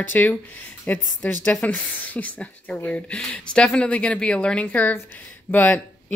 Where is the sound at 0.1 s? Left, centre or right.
Left.